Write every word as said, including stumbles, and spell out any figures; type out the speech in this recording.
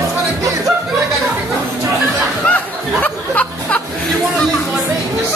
You want to lick my meat?